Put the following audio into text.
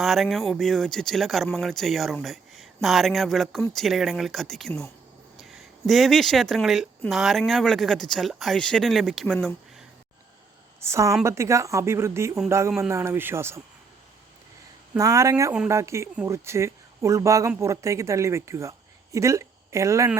നാരങ്ങ ഉപയോഗിച്ച് ചില കർമ്മങ്ങൾ ചെയ്യാറുണ്ട്. നാരങ്ങ വിളക്കും ചിലയിടങ്ങളിൽ കത്തിക്കുന്നു. ദേവീക്ഷേത്രങ്ങളിൽ നാരങ്ങ വിളക്ക് കത്തിച്ചാൽ ഐശ്വര്യം ലഭിക്കുമെന്നും സാമ്പത്തിക അഭിവൃദ്ധി ഉണ്ടാകുമെന്നാണ് വിശ്വാസം. നാരങ്ങ ഉണ്ടാക്കി മുറിച്ച് ഉൾഭാഗം പുറത്തേക്ക് തള്ളി വയ്ക്കുക. ഇതിൽ എള്ളെണ്ണ.